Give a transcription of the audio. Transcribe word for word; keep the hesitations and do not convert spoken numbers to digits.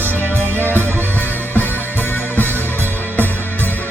Nie umiem.